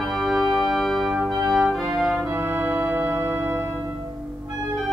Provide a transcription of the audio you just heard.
(no speech)